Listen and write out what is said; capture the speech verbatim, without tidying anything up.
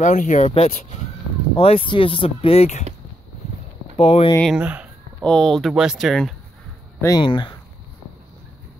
Around here, but all I see is just a big, boring, old Western thing.